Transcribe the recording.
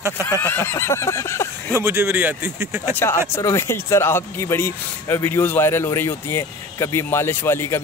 मुझे भी नहीं आती। अच्छा, अक्सर बेशतर आपकी बड़ी वीडियोस वायरल हो रही होती हैं, कभी मालिश वाली, कभी।